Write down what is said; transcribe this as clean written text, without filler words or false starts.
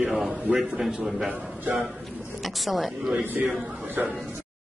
Great potential in that. John. Excellent. You see you.